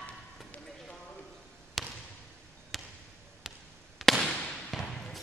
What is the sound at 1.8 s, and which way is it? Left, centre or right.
Basketball bounce, centre.